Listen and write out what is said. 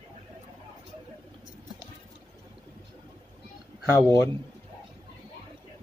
5 โวลต์